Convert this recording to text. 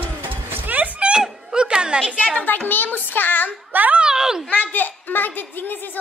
Is niet? Hoe kan dat Ik zei toch dat ik mee moest gaan? Waarom? Maak de dingen zo.